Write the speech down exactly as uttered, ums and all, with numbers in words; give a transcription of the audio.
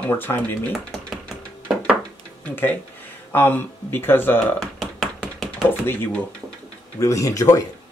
More time than me. Okay, um, because uh, hopefully you will really enjoy it.